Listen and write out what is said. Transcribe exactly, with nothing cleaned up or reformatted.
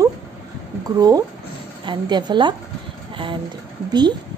Grow and develop and be.